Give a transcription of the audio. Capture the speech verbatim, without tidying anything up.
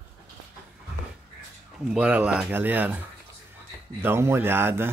Bora lá, galera. Dá uma olhada.